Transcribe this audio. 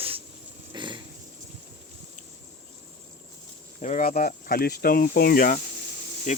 हे बघा, आता खाली स्टंप पाहून घ्या. एक.